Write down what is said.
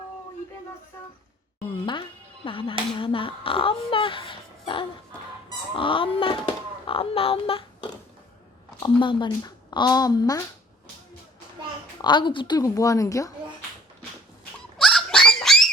입에 넣었어. 엄마, 마마, 마마, 엄마, 마마, 엄마, 엄마, 엄마, 엄마, 엄마는 엄마. 아이고, 붙들고 뭐 하는겨?